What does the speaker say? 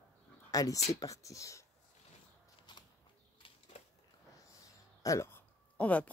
Allez, c'est parti. Alors, on va